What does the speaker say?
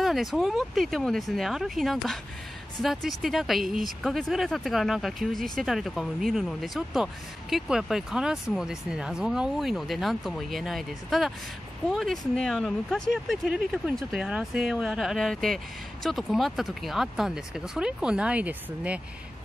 だね、そう思っていてもですね、ある日なんか巣立ちして、なんか1ヶ月ぐらい経ってからなんか給仕してたりとかも見るので、ちょっと結構やっぱりカラスもですね、謎が多いので何とも言えないです。ただここはですね、昔やっぱりテレビ局にちょっとやらせをやられてちょっと困った時があったんですけど、それ以降ないですね。